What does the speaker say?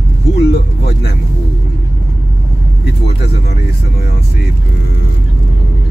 Hull vagy nem hull? Itt volt ezen a részen olyan szép.